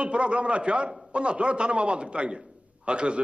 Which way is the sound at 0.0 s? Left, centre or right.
Right.